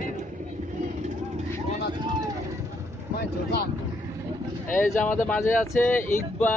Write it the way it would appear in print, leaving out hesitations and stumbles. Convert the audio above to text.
এই যে আমাদের মাঝে আছে ইকবাল।